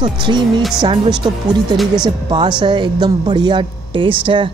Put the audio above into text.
तो 3 meet sandwich तो पूरी तरीके से पास है, एकदम बढ़िया टेस्ट है।